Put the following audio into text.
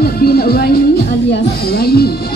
Bin Raini alias Raini.